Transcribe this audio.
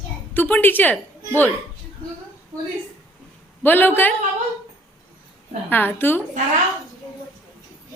तू पण टीचर. बोल बोल लवकर. हा, तू?